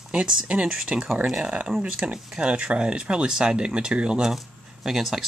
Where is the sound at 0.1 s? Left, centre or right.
Centre.